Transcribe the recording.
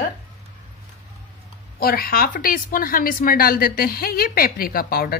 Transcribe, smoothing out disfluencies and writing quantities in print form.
और half tea spoon हम इसमें डाल देते हैं ये पेपरिका पाउडर।